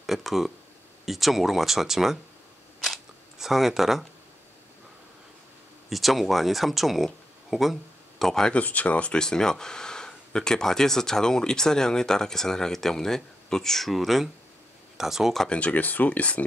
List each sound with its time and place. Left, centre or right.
0.0 s a sound: centre
1.0 s speech: centre
3.3 s speech: centre
5.9 s speech: centre
8.5 s speech: left
9.2 s speech: centre
15.5 s speech: left